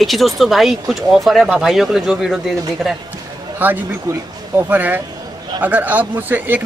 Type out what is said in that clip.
एक चीज दोस्तों भाई, कुछ ऑफर है भाइयों के लिए जो वीडियो देख रहा है? हाँ जी बिल्कुल ऑफर है। अगर आप मुझसे एक